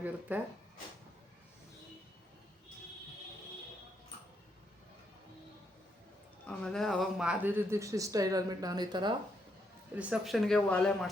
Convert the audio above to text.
ಇರುತ್ತೆ. ಆಮೇಲೆ ಅವಾಗ ಮಾಧುರಿ ದೀಕ್ಷಿತ್ ಸ್ಟೈಲ್ ಅಂದ್ಬಿಟ್ಟು ನಾನು ಈ ಥರ ರಿಸೆಪ್ಷನ್ಗೆ ವಾಲೆ.